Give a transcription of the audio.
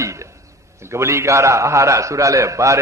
တဲ့ကဗဠီကာရအာဟာရဆိုတာလည်းပါတ